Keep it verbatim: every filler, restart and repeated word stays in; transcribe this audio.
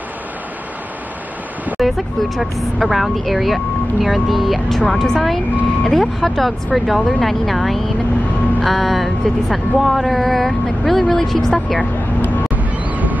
There's like food trucks around the area near the Toronto sign, and they have hot dogs for a dollar ninety-nine, um, fifty cent water, like really, really cheap stuff here.